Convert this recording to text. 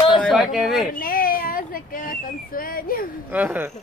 ¿Para qué sí? Hornea, se queda con sueño.